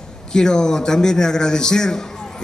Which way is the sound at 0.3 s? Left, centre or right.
Centre.